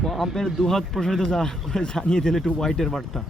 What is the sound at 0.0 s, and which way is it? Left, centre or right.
Speech, centre.